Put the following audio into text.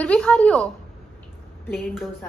फिर भी खा रही हो? प्लेन डोसा।